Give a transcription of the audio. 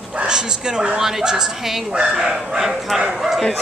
She's going to want to just hang with you and cuddle with you.